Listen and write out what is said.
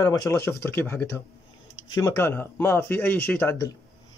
ما شاء الله شوف التركيبة حقتها في مكانها، ما في اي شيء تعدل.